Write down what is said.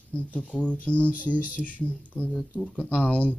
Вот такой вот у нас есть еще клавиатурка. А, он